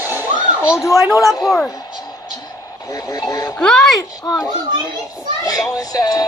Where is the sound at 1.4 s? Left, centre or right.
Centre.